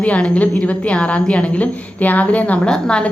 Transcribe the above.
തീയതി ആണെങ്കിലും 26-ാം തീയതി ആണെങ്കിലും രാവിലെ നമ്മൾ